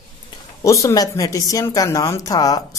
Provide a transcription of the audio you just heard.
उस मैथमेटिशियन का नाम था